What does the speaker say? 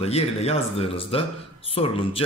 Yerine yazdığınızda sorunun